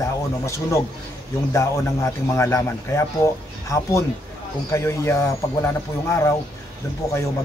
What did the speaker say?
Daon o masunog yung daon ng ating mga halaman. Kaya po hapon, kung kayo'y pag wala na po yung araw, doon po kayo.